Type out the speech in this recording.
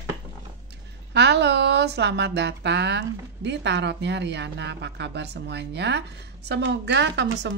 Halo, selamat datang di Tarotnya Riana. Apa kabar semuanya? Semoga kamu semua